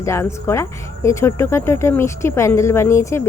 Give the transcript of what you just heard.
Dance করা। এই ছোট্টখাট্ট একটা মিষ্টি প্যান্ডেল বানিয়েছে।